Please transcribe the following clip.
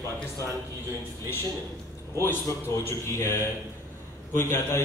पाकिस्तान की जो इन्फ्लेशन है वो इस वक्त हो चुकी है, कोई कहता है।